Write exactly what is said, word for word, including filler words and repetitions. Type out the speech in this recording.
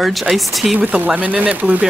Large iced tea with the lemon in it, blueberry.